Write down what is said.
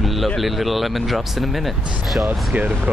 Lovely little lemon drops in a minute. Shard's scared of